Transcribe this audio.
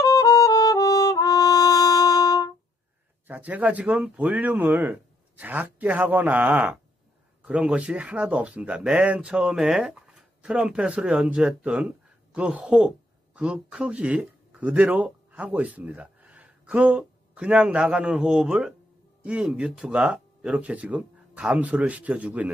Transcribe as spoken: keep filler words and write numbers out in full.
자, 제가 지금 볼륨을 작게 하거나 그런 것이 하나도 없습니다. 맨 처음에 트럼펫으로 연주했던 그 호흡, 그 크기 그대로 하고 있습니다. 그 그냥 나가는 호흡을 이 뮤트가 이렇게 지금 감소를 시켜주고 있는.